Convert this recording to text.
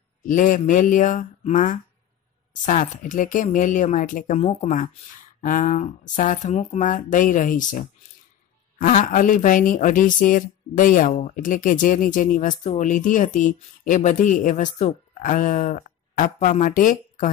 લે મેલ્યમાં સાથ, એટલે કે મેલ્યમાં એટલે કે મૂકમાં, સાથ મૂકમાં દઈ રહી છે. હા, અલીભાઈની 2.5 શેર દઈ આવો, એટલે કે જેની જેની વસ્તુઓ લીધી હતી એ બધી એ વસ્તુ આપવા માટે કહે.